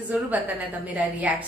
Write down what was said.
जरूर बताना था मेरा रिएक्शन।